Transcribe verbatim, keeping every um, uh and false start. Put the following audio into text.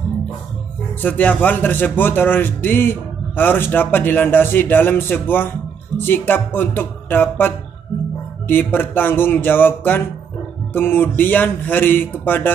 Setiap hal tersebut harus di harus dapat dilandasi dalam sebuah sikap untuk dapat dipertanggungjawabkan kemudian hari kepada.